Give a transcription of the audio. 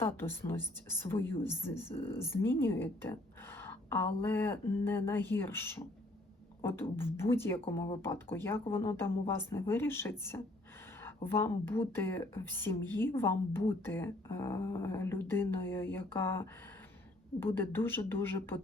Статусність свою змінюєте, але не на гіршу. От в будь-якому випадку, як воно там у вас не вирішиться, вам бути в сім'ї, вам бути людиною, яка буде дуже-дуже.